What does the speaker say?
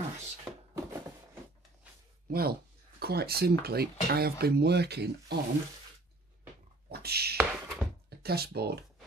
Ask. Well, quite simply, I have been working on a test board.